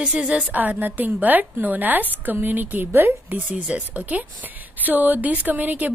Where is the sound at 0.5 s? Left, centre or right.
Right.